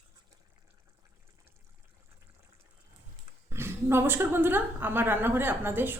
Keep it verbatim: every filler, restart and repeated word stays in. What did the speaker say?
নমস্কার বন্ধুরা, আমার রান্নাঘরে আপনাদের।